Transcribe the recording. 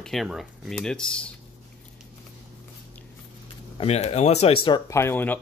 Camera. I mean, unless I start piling up